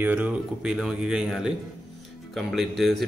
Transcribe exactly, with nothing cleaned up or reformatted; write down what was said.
ഈ ഒരു കുപ്പിയിൽ നോക്കിക്കഴിഞ്ഞാൽ കംപ്ലീറ്റ്.